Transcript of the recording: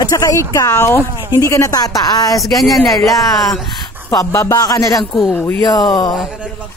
At saka ikaw, hindi ka natataas. Ganyan na lang. Pababa ka na lang, kuya.